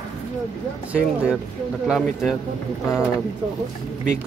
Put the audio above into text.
Same there, the kilometer, big.